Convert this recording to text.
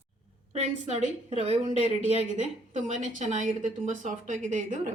Friends ನೋಡಿ, ರವೆ ಉಂಡೆ ರೆಡಿಯಾಗಿದೆ. ತುಂಬಾ ಚೆನ್ನಾಗಿರುತ್ತೆ, ತುಂಬ ಸಾಫ್ಟಾಗಿದೆ ಇದು.